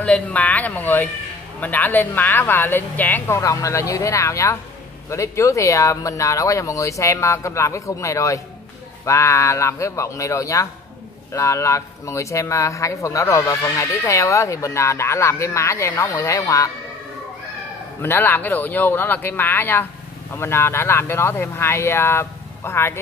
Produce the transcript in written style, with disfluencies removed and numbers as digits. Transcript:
Lên má nha mọi người. Mình đã lên má và lên trán con rồng này là như thế nào nhá. Clip trước thì mình đã quay cho mọi người xem làm cái khung này rồi và làm cái vọng này rồi nhá. Là mọi người xem hai cái phần đó rồi. Và phần này tiếp theo á, thì mình đã làm cái má cho em nó, mọi người thấy không ạ? Mình đã làm cái độ nhô của nó là cái má nha. Và mình đã làm cho nó thêm hai cái.